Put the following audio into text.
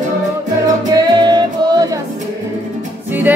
Pero ¿qué voy a hacer si de